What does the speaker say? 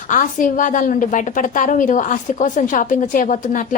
ఆస్తి వివాదాల నుండి బయటపడతారు. మీరు ఆస్తి కోసం షాపింగ్ చేయబోతున్నట్లు.